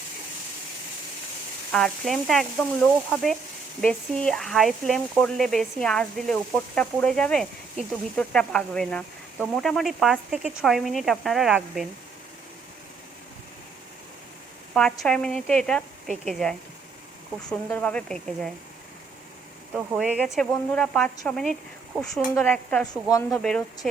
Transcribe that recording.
আর ফ্লেমটা একদম লো হবে, বেশি হাই ফ্লেম করলে, বেশি আঁচ দিলে উপরটা পুড়ে যাবে কিন্তু ভিতরটা পাকবে না। তো মোটামুটি 5 থেকে 6 মিনিট আপনারা রাখবেন। 5-6 মিনিটে এটা পেকে যায়, খুব সুন্দরভাবে পেকে যায়। তো হয়ে গেছে বন্ধুরা 5-6 মিনিট, খুব সুন্দর একটা সুগন্ধ বেরোচ্ছে।